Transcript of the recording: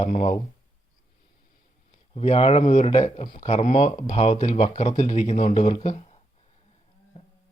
കാരണമാവും. വ്യാഴം ഇവരുടെ കർമ്മഭാവത്തിൽ വക്രത്തിലിരിക്കുന്നതുകൊണ്ട് ഇവർക്ക്